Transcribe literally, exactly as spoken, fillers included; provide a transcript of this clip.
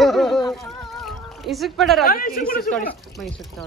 ಇಸುಕ್ ಬೇಡ, ಇಸುಕ್ತಾಳೆ. ಇಸುಕ್ತಾಳೆ.